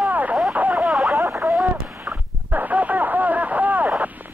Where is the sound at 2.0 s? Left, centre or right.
Right.